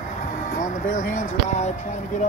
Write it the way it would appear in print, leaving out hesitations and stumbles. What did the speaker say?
On the bare hands ride, trying to get up.